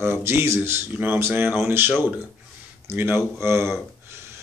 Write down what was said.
Of Jesus, you know what I'm saying, on his shoulder. You know,